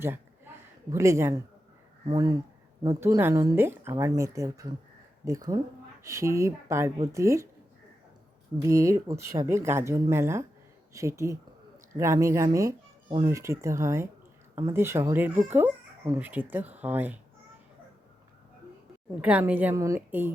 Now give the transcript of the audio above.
যাক, ভুলে যান, মন নতুন আনন্দে আবার মেতে উঠুন। দেখুন শিব পার্বতীর বিয়ের উৎসবে গাজন মেলা, সেটি গ্রামে গ্রামে অনুষ্ঠিত হয়, আমাদের শহরের বুকেও অনুষ্ঠিত হয়। গ্রামে যেমন এই।